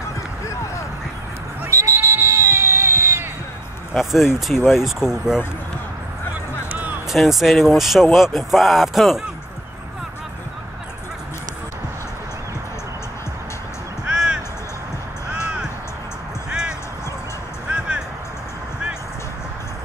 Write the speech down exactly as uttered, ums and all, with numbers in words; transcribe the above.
I feel you, T. White. It's cool, bro. ten say they're gonna show up and five come.